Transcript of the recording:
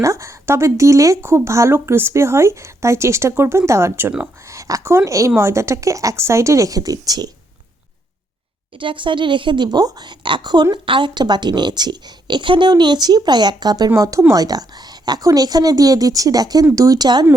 না, তবে দিলে খুব ভালো ক্রিস্পি হয়, তাই চেষ্টা করবেন দেওয়ার জন্য। এখন এই ময়দাটাকে এক সাইডে রেখে দিচ্ছি, এটা এক সাইডে রেখে দিব। এখন আর একটা বাটি নিয়েছি, এখানেও নিয়েছি প্রায় 1 কাপের মতো ময়দা। এখন এখানে দিয়ে দিচ্ছি দেখেন দুইটা।